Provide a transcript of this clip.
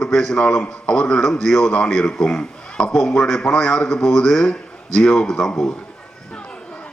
பேசினாலும் அவர்களிடம் ஜியோ தான் இருக்கும். அப்போ உங்களுடைய பணம் யாருக்கு போகுது? ஜியோவுக்கு தான் போகுது.